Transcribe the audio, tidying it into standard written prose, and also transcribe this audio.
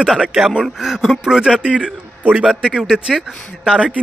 তারা কেমন প্রজাতির পরিবার থেকে উঠেছে, তারা।